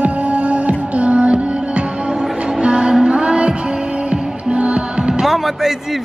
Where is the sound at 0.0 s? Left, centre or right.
Right.